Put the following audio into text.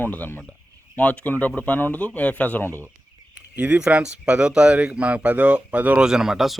ఉండదు అనమాట. మార్చుకునేటప్పుడు పని ఉండదు, ప్రెషర్ ఉండదు. ఇది ఫ్రెండ్స్ 10వ తారీఖు మన పదో రోజు అనమాట.